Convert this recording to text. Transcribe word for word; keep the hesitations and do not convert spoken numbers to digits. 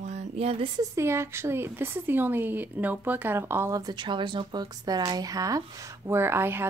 One. Yeah, this is the actually, this is the only notebook out of all of the Traveler's Notebooks that I have where I have